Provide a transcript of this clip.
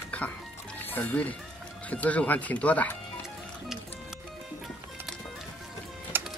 看这绿的，腿子肉还挺多的。